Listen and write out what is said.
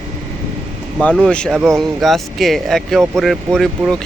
মানুষ এবং গাছকে একে অপরের পরিপূরক।